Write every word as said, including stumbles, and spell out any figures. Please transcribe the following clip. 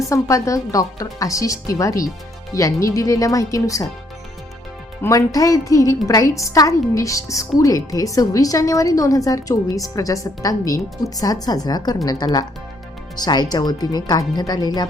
संपादक डॉक्टर आशिष तिवारी यांनी दिलेल्या माहितीनुसार, मंठा येथील bright star English school येथे सव्वीस जानेवारी दोन हजार चोवीस प्रजासत्ताक दिन उत्साहात साजरा करण्यात आला. शाळेच्या वतीने काढण्यात आलेल्या.